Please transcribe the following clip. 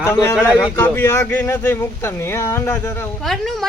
તમે હવે રકાબી આગી નથી મૂકતા ને આંડા જરાવો. ઘરનું.